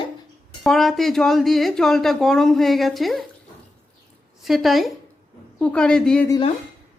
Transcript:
কড়াতে জল দিয়ে জলটা গরম হয়ে গেছে, সেটাই কুকারে দিয়ে দিলাম।